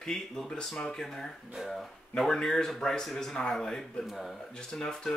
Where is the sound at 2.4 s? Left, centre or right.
Centre.